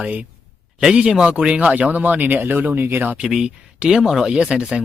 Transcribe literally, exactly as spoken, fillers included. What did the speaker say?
တယ်။လက်ရှိချိန်မှာကိုရင်ကအရောင်းသမားအနေနဲ့အလုပ်လုပ်နေခဲ့တာဖြစ်ပြီးတရက်မှာတော့အရက်ဆိုင်တစ်ဆိုင်။